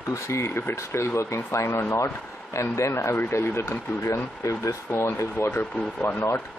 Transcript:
to see if it's still working fine or not, and then I will tell you the conclusion if this phone is waterproof or not.